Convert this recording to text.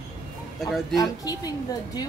Like I'm keeping the dew.